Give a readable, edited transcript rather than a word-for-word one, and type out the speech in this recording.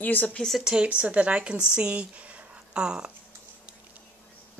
Use a piece of tape so that I can see.